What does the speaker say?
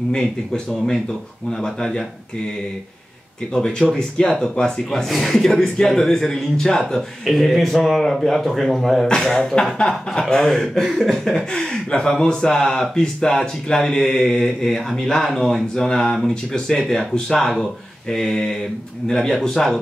In mente in questo momento una battaglia che dove ci ho rischiato quasi quasi, che ho rischiato di essere linciato. E mi sono arrabbiato che non mi hai avvisato. La famosa pista ciclabile a Milano, in zona Municipio 7, a Cusago, nella via Cusago.